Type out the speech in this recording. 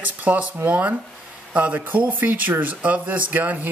Plus One. The cool features of this gun here.